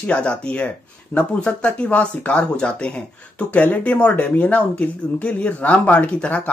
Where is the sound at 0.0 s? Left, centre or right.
Left.